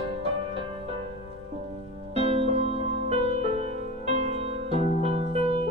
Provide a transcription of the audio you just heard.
(no speech)